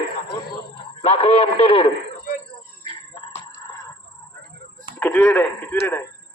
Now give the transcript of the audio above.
Nakhare empty red. किती red आहे? किती रेड आहे?